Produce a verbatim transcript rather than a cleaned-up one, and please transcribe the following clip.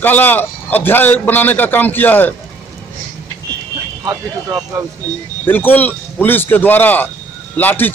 काला अध्याय बनाने का काम किया है। हाथ भी टूटा आपका उसमें। बिल्कुल पुलिस के द्वारा लाठी।